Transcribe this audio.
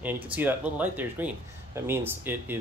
And you can see that little light there is green. That means it is